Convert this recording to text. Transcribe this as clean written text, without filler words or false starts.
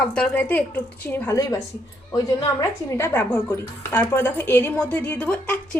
সব তরকারিতে একটু একটু চিনি ভালোই বাসি, ওই জন্য আমরা চিনিটা ব্যবহার করি। তারপরে দেখো এরই মধ্যে দিয়ে দেবো এক।